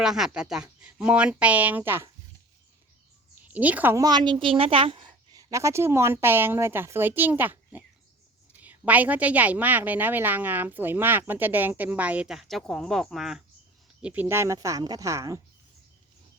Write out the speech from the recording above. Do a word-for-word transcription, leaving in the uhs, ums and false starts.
รหัสอะจ้ะมอนแปงจ้ะ อันนี้ของมอนจริง ๆ นะจ๊ะ แล้วเขาชื่อมอนแปงด้วยจ้ะ สวยจริงจ้ะเนี่ย ใบเขาจะใหญ่มากเลยนะ เวลางามสวยมาก มันจะแดงเต็มใบจ้ะ เจ้าของบอกมา ยายพินได้มาสามกระถาง